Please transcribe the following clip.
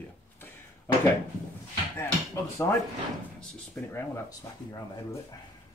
Okay, now other side. Let's just spin it around without smacking you around the head with it.